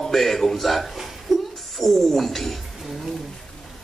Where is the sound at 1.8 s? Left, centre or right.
Centre.